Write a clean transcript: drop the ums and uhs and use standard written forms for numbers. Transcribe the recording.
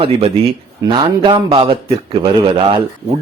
அதிபதி 4ஆம் பாவத்திற்கு வருவதால்.